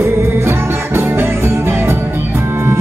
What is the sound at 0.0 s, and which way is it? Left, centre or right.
Music, right.